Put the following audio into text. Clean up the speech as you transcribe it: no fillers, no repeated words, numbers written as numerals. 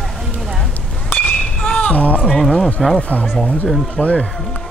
Oh no, it's not a foul ball. It's in play.